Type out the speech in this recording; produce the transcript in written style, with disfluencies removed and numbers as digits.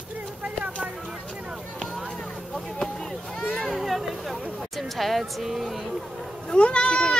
좀 자야지. 피곤이.